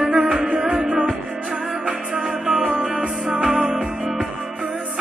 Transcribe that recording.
잘못해버렸어.